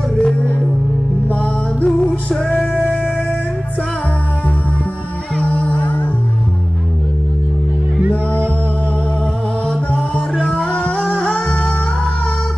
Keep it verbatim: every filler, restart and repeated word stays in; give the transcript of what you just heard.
Manušenca.